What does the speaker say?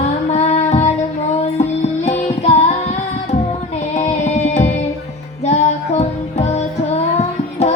আমার মল্লিকা বনে যখন প্রথম।